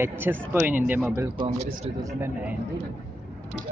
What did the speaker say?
HSPO in India Mobile Congress 2019.